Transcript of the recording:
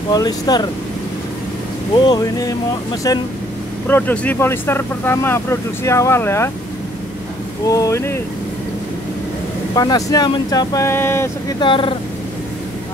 Polyester. Oh, ini mesin produksi polyester pertama, produksi awal ya. Oh, ini panasnya mencapai sekitar